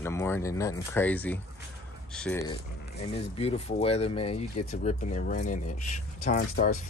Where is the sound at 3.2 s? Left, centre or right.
Centre.